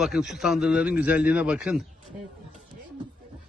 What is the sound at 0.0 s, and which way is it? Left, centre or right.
A man's voice, centre.